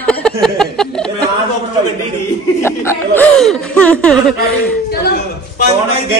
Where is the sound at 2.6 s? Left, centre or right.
Centre.